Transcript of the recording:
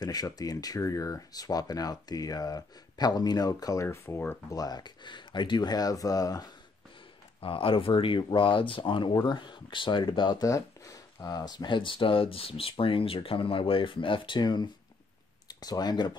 Finish up the interior, swapping out the Palomino color for black. I do have Autoverdi rods on order. I'm excited about that. Some head studs, some springs are coming my way from F-Tune. So I am going to